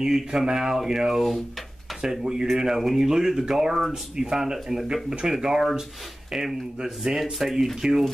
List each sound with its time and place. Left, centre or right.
0.0 s speech: centre